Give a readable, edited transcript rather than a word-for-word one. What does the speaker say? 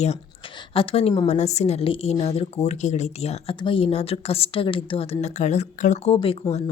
ಅಥವಾ ನಿಮ್ಮ ಮನಸ್ಸಿನಲ್ಲಿ ಏನಾದರೂ ಕೋರಿಕೆಗಳಿದೆಯಾ, ಅಥವಾ ಏನಾದರೂ ಕಷ್ಟಗಳಿದ್ದು ಅದನ್ನು ಕಳ್ಕೋಬೇಕು ಅನ್ನೋ.